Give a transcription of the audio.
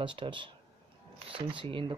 Clusters. Since in the